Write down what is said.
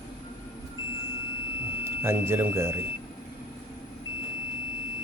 അഞ്ചിലും കയറി.